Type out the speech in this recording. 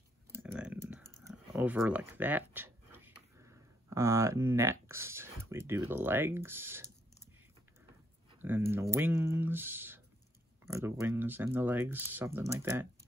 And then over like that. Next, we do the legs, and then the wings, or the wings and the legs, something like that.